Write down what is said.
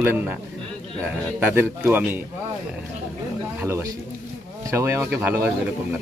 না, তাদেরকেও আমি ভালোবাসি। সবাই আমাকে ভালোবাসবে এরকম না।